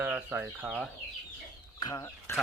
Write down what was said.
ใส่ขา